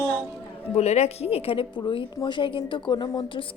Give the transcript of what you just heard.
বলে রাখি, এখানে পুরোহিত মশাই কিন্তু কোনো মন্ত্র।